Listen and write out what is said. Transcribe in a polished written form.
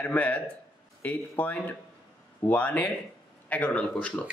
Math 8.1 এর 11 নং প্রশ্ন।